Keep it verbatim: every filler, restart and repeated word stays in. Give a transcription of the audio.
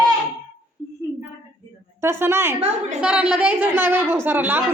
तसं नाही, सरांना द्यायचंच नाही वैभव सरांना. आपण.